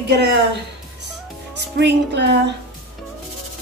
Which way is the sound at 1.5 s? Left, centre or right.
Right.